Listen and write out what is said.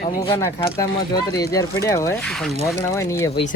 અમુકના ખાતામાં 34,000 પડ્યા હોય પણ મોગણા હોય ને એ પૈસા.